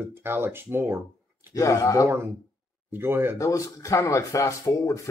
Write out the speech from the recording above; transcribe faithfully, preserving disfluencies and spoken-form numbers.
Alex Moore. Yeah, was born. Go ahead. That was kind of like fast forward for.